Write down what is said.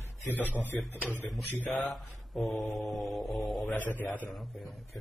Ciertos conciertos de música o obras de teatro, ¿no? Que